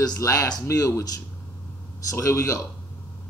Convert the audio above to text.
Last meal with you. So here we go.